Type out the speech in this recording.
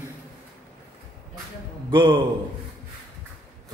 Go.